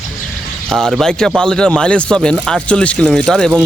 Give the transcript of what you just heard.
আর বাইকটা per litre mileage পাবেন 48 kilometre এবং।